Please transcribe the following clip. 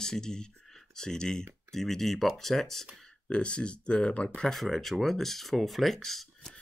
CD, DVD box sets. This is my preferential one. This is 4 Flicks.